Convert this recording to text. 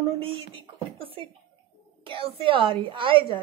उन्होंने ये देखो कैसे कैसे आ रही, आए जा।